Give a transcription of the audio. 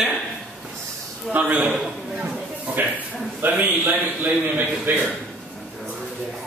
Not really. Okay. Let me make it bigger.